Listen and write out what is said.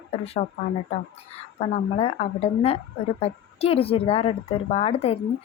ഒരു ഷോപ്പാണ് കേട്ടോ. അപ്പോൾ നമ്മൾ അവിടെ നിന്ന് ഒരു പറ്റിയൊരു ചുരിദാർ എടുത്ത് ഒരുപാട് തിരഞ്ഞ്.